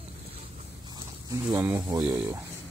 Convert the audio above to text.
Jua muhoyo yo.